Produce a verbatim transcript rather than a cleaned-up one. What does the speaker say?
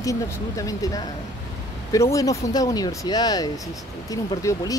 Entiendo absolutamente nada. Pero bueno, ha fundado universidades, este, tiene un partido político.